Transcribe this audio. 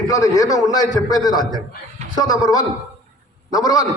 దీంట్లో ఏమేమి ఉన్నాయని చెప్పేది రాజ్యాంగం. So number one.